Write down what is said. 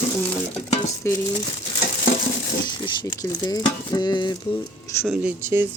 Onları da göstereyim. Şu şekilde bu şöyle cez.